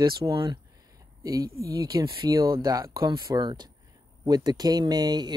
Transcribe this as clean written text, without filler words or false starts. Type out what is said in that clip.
This one, you can feel that comfort. With the Keimei,